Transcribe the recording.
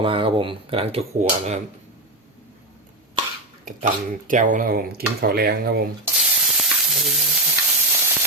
มาครับผมกำลังจะขัวนะครับ จะตำแจ่วนะครับผมกินข้าวแรงครับผม